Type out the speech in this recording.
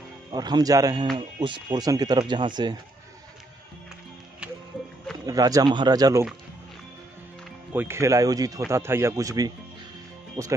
और हम जा रहे हैं उस पोर्शन की तरफ जहाँ से राजा महाराजा लोग कोई खेल आयोजित होता था या कुछ भी, उसका।